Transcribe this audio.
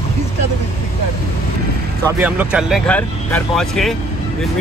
इसका तो तो अभी हम लोग चल रहे हैं घर, घर पहुंच के।